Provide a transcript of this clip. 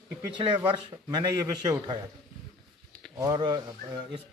कि पिछले वर्ष मैंने ये विषय उठाया था और इस।